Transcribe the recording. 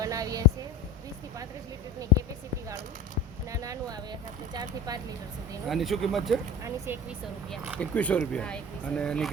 બનાવીએ છીએ 20થી 35 લીટરની કેપેસિટીવાળું અને આ નાનું આવે છે આપણે 4થી 5 લીટર સુધીનું. આની શું કિંમત છે? આની છે 2100 રૂપિયા. 2100 રૂપિયા. હા, 2100. અને એની